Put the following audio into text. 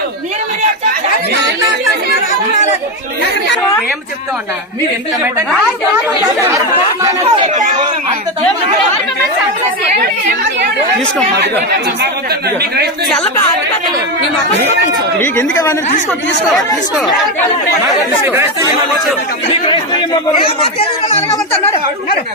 ప్రేమ చెప్తాం అన్న. మీరు ఎందుకు? తీసుకో. మీకు ఎందుకు అవన్నీ? తీసుకో, తీసుకో, తీసుకో. అలాగే ఉంటాడు.